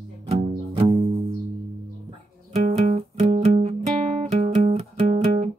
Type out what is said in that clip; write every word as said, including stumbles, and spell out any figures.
(no speech)